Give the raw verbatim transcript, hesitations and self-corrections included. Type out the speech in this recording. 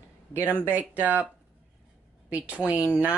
Get them baked up between nine.